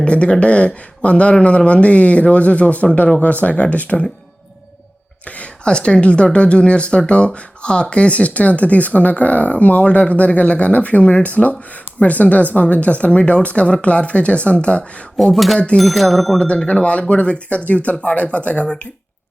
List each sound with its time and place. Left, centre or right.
0.0 s speech: left
5.2 s a sound: left
5.6 s speech: left
15.1 s speech: centre
15.5 s speech: left
15.8 s speech: centre
16.6 s speech: left